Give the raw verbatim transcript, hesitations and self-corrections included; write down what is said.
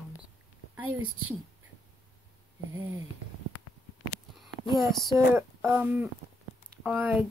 I was cheap. Yeah. Yeah, so, um, I